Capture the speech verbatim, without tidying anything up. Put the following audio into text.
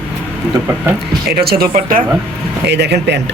দোপাট্টা। এটা হচ্ছে দোপাট্টা। এই দেখেন প্যান্ট।